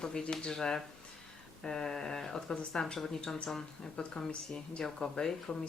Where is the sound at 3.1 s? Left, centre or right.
Left.